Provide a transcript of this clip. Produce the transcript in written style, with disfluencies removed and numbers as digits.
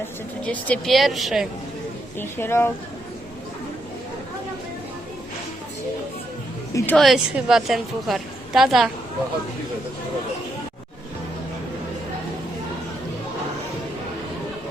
21 ich rok. I to jest chyba ten puchar. Tata. No chodź bliżej, to ci zrobię.